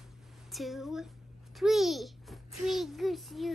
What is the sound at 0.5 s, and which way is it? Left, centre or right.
A child's voice, centre.